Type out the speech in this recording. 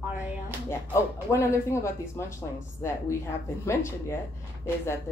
Yeah. Oh, one other thing about these Munchlings that we haven't mentioned yet is that